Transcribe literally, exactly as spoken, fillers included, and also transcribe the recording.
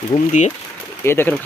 ঘুম দিয়ে এ দেখেন।